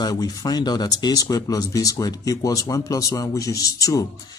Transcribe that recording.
We find out that a squared plus b squared equals 1 plus 1, which is 2.